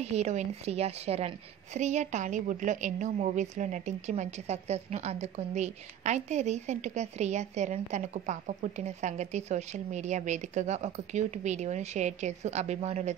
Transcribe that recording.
Heroine Shriya Sharan. Shriya టాలీవుడ్లో ఎన్నో మూవీస్లో నటించి మంచి సక్సెస్ను అందుకుంది. అయితే రీసెంట్గా శ్రియా శరణ్ తనకు పాప పుట్టిన సంగతి సోషల్ మీడియా వేదికగా ఒక క్యూట్ వీడియోను షేర్ చేస్తూ అభిమానులతో.